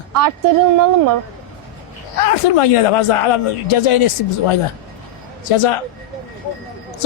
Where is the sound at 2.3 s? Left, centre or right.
Left.